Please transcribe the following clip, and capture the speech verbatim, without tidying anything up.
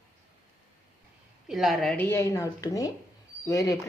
ఇలా రెడీ అయిన అట్టుని వేరే.